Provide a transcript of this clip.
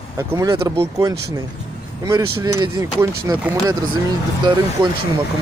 Аккумулятор был конченый. И мы решили один конченый аккумулятор заменить вторым конченым аккумулятором.